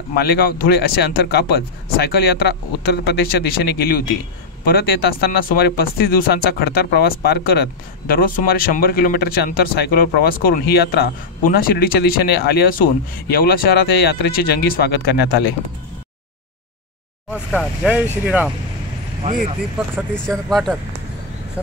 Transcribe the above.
मालेगाव, धुळे असे अंतर कापत सायकल यात्रा उत्तर प्रदेशच्या दिशेने गेली होती. परत येत असताना सुमारे 35 दिवसांचा खडतर प्रवास पार करत दररोज सुमारे 100 किलोमीटरचे अंतर सायकलवर प्रवास करून ही यात्रा पुन्हा शिर्डीच्या दिशेने आली असून येवला शहरात या यात्रेचे जंगी स्वागत करण्यात आले. नमस्कार, जय श्रीराम. मी दीपक सतीशचंद्र पाठक.